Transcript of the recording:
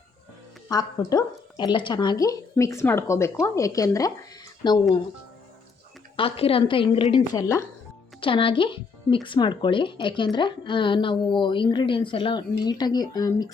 ಹಾಕ್ಬಿಟ್ಟು ಎಲ್ಲ ಚೆನ್ನಾಗಿ ಮಿಕ್ಸ್ ಮಾಡ್ಕೋಬೇಕು. ಏಕೆಂದರೆ ನಾವು ಹಾಕಿರೋಂಥ ಇಂಗ್ರೀಡಿಯೆಂಟ್ಸ್ ಎಲ್ಲ ಚೆನ್ನಾಗಿ ಮಿಕ್ಸ್ ಮಾಡ್ಕೊಳ್ಳಿ. ಏಕೆಂದರೆ ನಾವು ಇಂಗ್ರೀಡಿಯೆಂಟ್ಸ್ ಎಲ್ಲ ನೀಟಾಗಿ ಮಿಕ್ಸ್.